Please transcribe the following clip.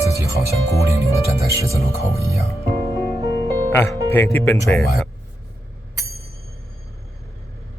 自己好像孤零零的站在十字路口一样。 อ่ะ เพลงที่เป็นเบสครับ